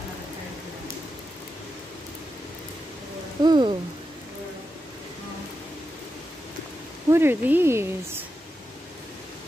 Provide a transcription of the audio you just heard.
Ooh. What are these?